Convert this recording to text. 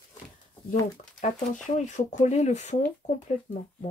Donc, attention, il faut coller le fond complètement. Bon,